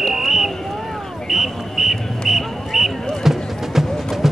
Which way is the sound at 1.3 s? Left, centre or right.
Centre.